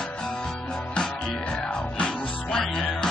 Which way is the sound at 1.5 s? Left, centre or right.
Centre.